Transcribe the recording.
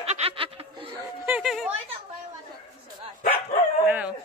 দাঁড়াও।